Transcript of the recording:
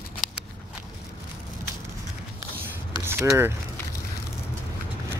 Yes, sir.